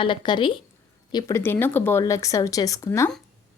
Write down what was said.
Palak curry. ఇప్పుడు దీన్ని ఒక బౌల్లోకి సర్వ్ చేసుకుందాం.